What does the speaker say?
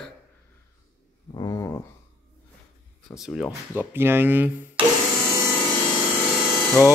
No, jsem si udělal zapínání. Jo.